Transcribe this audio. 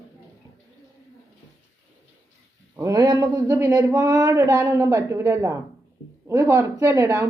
അങ്ങനെ നമുക്ക് ഇത് പിന്നെ ഒരുപാട് ഇടാനൊന്നും പറ്റൂലല്ലോ, ഇത് കുറച്ചല്ലേ ഇടാൻ.